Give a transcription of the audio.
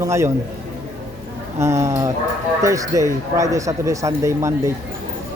Ngayon? Thursday, Friday, Saturday, Sunday, Monday.